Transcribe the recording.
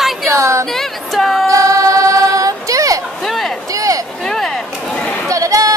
I feel nervous. Do it. Do it. Do it. Do it. Da da da.